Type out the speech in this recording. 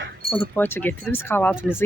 O da poğaça getirdi. Biz kahvaltımızı